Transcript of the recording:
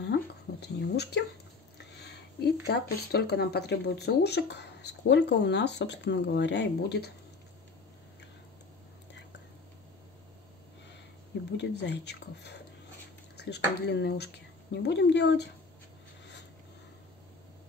Так, вот они ушки. И так вот столько нам потребуется ушек, сколько у нас, собственно говоря, и будет. Так. И будет зайчиков. Слишком длинные ушки не будем делать.